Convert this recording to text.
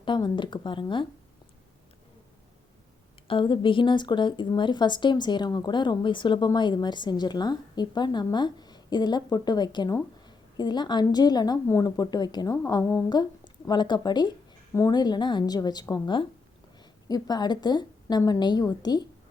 வந்திருக்கு பாருங்கள். அதாவது பிகினர்ஸ் கூட இது மாதிரி ஃபஸ்ட் டைம் செய்கிறவங்க கூட ரொம்ப சுலபமாக இது மாதிரி செஞ்சிடலாம். இப்போ நம்ம இதில் பொட்டு வைக்கணும். இதில் 5 இல்லைன்னா 3 பொட்டு வைக்கணும். அவங்கவுங்க வழக்கப்படி 3 இல்லைன்னா 5 வச்சுக்கோங்க. இப்போ அடுத்து நம்ம நெய் ஊற்றி.